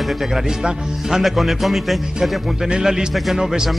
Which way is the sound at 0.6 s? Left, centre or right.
Centre.